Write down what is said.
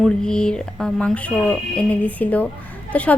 মুরগির মাংস এনে দিছিল। তো সব।